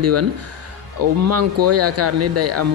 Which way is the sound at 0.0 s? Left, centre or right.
Right.